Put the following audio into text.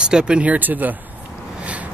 Step in here to the